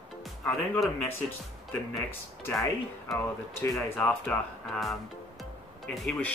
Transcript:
I then got a message the next day, or the 2 days after, and he was